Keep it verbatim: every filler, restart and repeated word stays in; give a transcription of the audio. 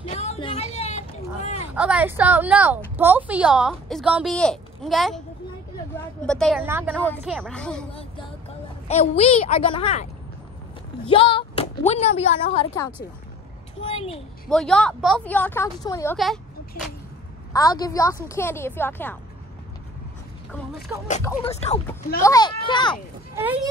No, no. Not Okay, so no, both of y'all is gonna be it, okay? But they are not gonna hold the camera. And we are gonna hide. Y'all, what number y'all know how to count to? twenty. Well, y'all, both of y'all count to twenty, okay? Okay. I'll give y'all some candy if y'all count. Come on, let's go, let's go, let's go. Go ahead, count.